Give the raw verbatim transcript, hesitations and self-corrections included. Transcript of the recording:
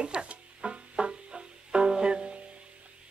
Later.